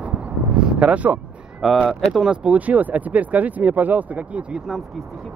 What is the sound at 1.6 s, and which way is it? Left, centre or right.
Speech, centre.